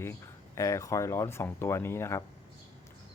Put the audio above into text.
แอร์คอยล์ร้อน 2 ตัวนี้นะครับ